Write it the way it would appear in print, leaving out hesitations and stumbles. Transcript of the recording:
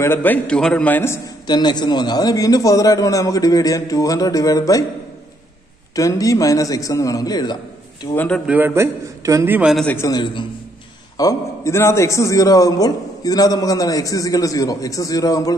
Divided by 200 minus 10x എന്ന് പറഞ്ഞു. അതിന് വീണ്ടും ഫർദർ ആയിട്ട് വേണമെങ്കിൽ നമുക്ക് ഡിവൈഡ് ചെയ്യാം. 200 divide by 20 minus x എന്ന് വേണമെങ്കിൽ എഴുതാം. 200 divide by 20 minus x എന്ന് എഴുതുന്നു. അപ്പം ഇതിനകത്ത് എക്സ് സീറോ ആകുമ്പോൾ ഇതിനകത്ത് നമുക്ക് എന്താണ്? X is equal to 0. X 0 ആകുമ്പോൾ.